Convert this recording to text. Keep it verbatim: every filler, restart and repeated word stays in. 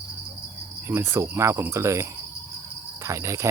นี่มันสูงมากผมก็เลย ถ่ายได้แค่